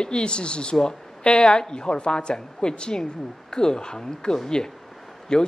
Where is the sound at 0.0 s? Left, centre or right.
Left.